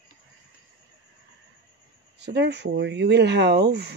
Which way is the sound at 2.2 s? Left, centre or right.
Right.